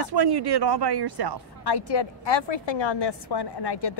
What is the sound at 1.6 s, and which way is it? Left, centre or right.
A woman's voice, left.